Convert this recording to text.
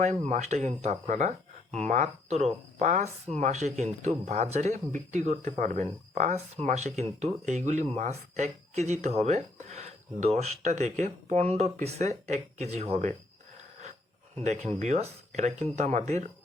মাছটা কিন্তু আপনারা মাত্র 5 মাসে কিন্তু বাজারে বিক্রি করতে পারবেন। 5 মাসে কিন্তু এইগুলি মাছ 1 কেজিতে হবে, 10টা থেকে 15 পিসে 1 কেজি হবে। দেখেন ভিউয়ার্স, এটা কিন্তু আমাদের।